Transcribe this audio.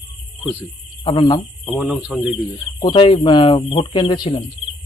খুশি। আপনার নাম? আমার নাম সঞ্জয় দুবে। কোথায় ভোট কেন্দ্রে ছিলেন?